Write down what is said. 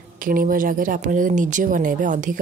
କିଣିବା ଜାଗାରେ ଆପଣ ଯଦି ନିଜେ ବନେଇବେ, ଅଧିକ।